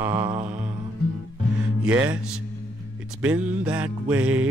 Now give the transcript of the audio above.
Yes, it's been that way.